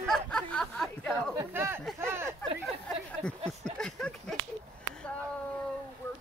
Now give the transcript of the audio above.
I know. Cut, cut. Okay. So we're